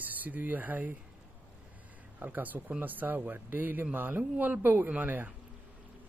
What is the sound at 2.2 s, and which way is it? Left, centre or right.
A man's voice, right.